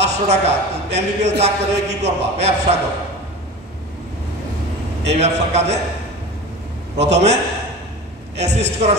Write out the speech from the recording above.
500 টাকা। MBBS doctor কি করবা? ব্যবসা করো। এই ব্যবসার কাজে প্রথমে অ্যাসিস্ট করার।